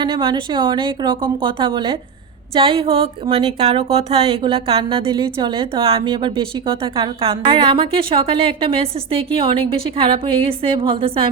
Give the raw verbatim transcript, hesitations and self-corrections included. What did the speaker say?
এখানে মানুষে অনেক রকম কথা বলে, যাই হোক মানে কারো কথা এগুলা কান্না দিলেই চলে। তো আমি আবার বেশি কথা কারো কান। আর আমাকে সকালে একটা মেসেজ দেখি অনেক বেশি খারাপ হয়ে গেছে, বলতেছে।